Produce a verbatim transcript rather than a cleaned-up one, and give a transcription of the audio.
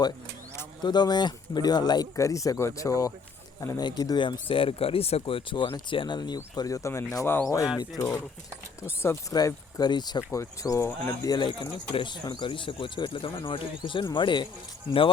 હોય તો તમે વિડીયો લાઈક કરી શકો છો અને મેં કીધું એમ શેર કરી શકો છો, અને ચેનલની ઉપર જો તમે નવા હોય મિત્રો તો સબસ્ક્રાઈબ કરી શકો છો અને બેલ આઇકનને પ્રેસ પણ કરી શકો છો, એટલે તમને નોટિફિકેશન મળે નવા.